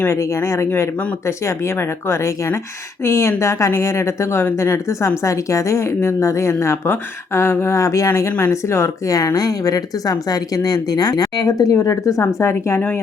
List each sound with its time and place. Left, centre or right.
0.0 s speech: left
9.1 s speech: left